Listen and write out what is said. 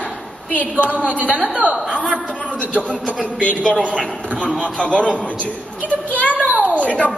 পেট গরম হয়েছে জানো তো। আমার তোমার মধ্যে যখন তখন পেট গরম হয় না, আমার মাথা গরম হয়েছে। কিন্তু কেন? সেটা।